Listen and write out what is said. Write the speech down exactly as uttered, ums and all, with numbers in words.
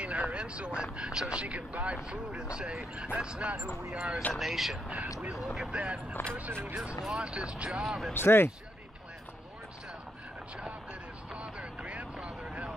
Her insulin so she can buy food and say, that's not who we are as a nation. We look at that person who just lost his job at Stay. the Chevy plant in Lordstown, a job that his father and grandfather held.